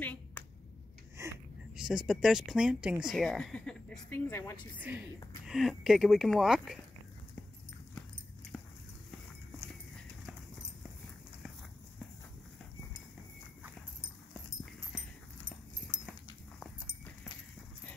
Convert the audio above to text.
Me. She says, but there's plantings here. There's things I want to see. Okay, we can walk.